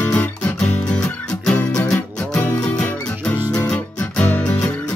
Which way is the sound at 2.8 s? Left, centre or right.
Left.